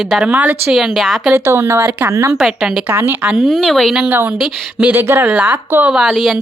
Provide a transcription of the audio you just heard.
ధర్మాలు చేయండి, ఆకలితో ఉన్న వారికి అన్నం పెట్టండి. కానీ అన్ని వైనంగా ఉండి మీ దగ్గర లాక్కోవాలి అని.